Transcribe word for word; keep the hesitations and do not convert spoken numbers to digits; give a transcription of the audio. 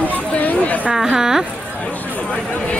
Thing. Uh-huh.